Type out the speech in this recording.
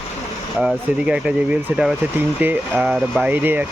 আর সেদিকে একটা JBL set আছে তিনটে, আর বাইরে।